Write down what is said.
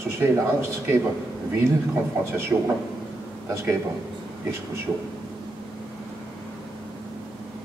Social angst skaber vilde konfrontationer, der skaber eksklusion.